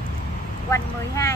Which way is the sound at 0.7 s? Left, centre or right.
Centre.